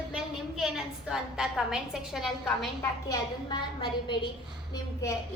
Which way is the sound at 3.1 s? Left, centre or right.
Centre.